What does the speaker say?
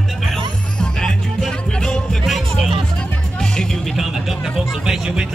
The bells, and you work with all the great swells. If you become a doctor, folks will face you with.